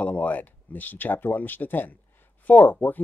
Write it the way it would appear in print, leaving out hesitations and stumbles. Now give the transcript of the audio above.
Moed, Mishnah chapter 1, Mishnah 10. 4. Working